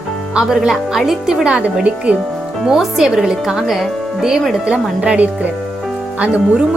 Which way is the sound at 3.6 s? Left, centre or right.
Centre.